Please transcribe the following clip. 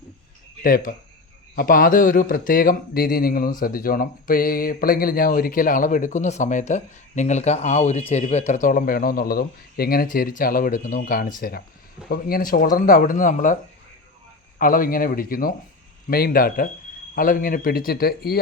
Tape. അപ്പോൾ അത് ഒരു പ്രത്യേകം രീതി നിങ്ങളൊന്ന് ശ്രദ്ധിച്ചോണം. ഇപ്പോൾ എപ്പോഴെങ്കിലും ഞാൻ ഒരിക്കൽ അളവെടുക്കുന്ന സമയത്ത് നിങ്ങൾക്ക് ആ ഒരു ചെരിവ് എത്രത്തോളം വേണമെന്നുള്ളതും എങ്ങനെ ചെരിച്ച് അളവെടുക്കുന്നതും കാണിച്ചു തരാം. അപ്പം ഇങ്ങനെ ഷോൾഡറിന്റെ അവിടുന്ന് നമ്മൾ അളവിങ്ങനെ പിടിക്കുന്നു, മെയിൻ ഡാട്ട് അളവിങ്ങനെ പിടിച്ചിട്ട് ഈ